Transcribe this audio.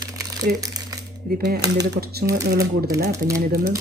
ഇതിപ്പോൾ എന്റേത് കുറച്ചും നീളം കൂടുതലാണ്. അപ്പം ഞാനിതൊന്ന്